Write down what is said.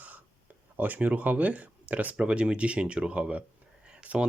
Ośmioruchowych, teraz wprowadzimy 10-ruchowe. Są